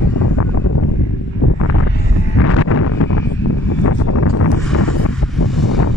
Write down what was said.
(no speech)